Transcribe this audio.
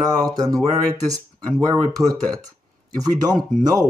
Out and where it is and where we put it. If we don't know.